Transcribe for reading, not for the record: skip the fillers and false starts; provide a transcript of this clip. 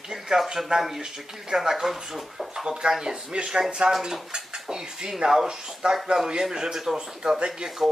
Kilka, przed nami jeszcze kilka, na końcu spotkanie z mieszkańcami i finał. Tak planujemy, żeby tą strategię.